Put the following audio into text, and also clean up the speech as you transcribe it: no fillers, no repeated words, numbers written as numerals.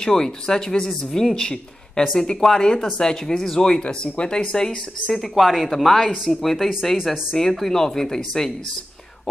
8. 7 vezes 20 é 140, 7 vezes 8 é 56, 140 mais 56 é 196.